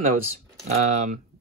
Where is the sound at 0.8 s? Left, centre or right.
Right.